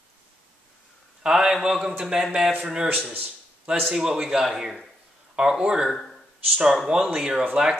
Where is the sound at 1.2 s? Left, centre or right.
Centre.